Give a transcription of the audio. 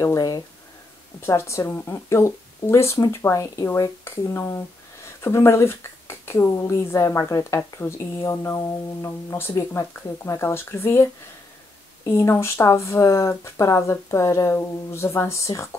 Ele é, apesar de ser ele lê-se muito bem, eu é que não. Foi o primeiro livro que eu li da Margaret Atwood e eu não sabia como é que ela escrevia e não estava preparada para os avanços e recuos.